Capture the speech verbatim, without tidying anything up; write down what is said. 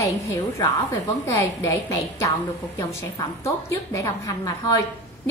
Bạn hiểu rõ về vấn đề để bạn chọn được một dòng sản phẩm tốt nhất để đồng hành mà thôi.